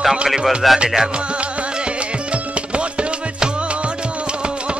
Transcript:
تومڪلي بوزدار ڏليار.